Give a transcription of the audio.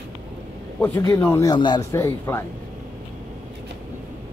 What you getting on them now, the stage planes?